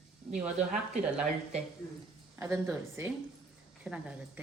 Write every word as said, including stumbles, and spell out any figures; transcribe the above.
ನೀವು ಅದು ಹಾಕ್ತಿರಲ್ಲ ಅಳತೆ, ಅದನ್ನು ತೋರಿಸಿ, ಚೆನ್ನಾಗಾಗತ್ತೆ.